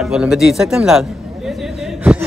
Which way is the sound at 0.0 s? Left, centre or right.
Centre.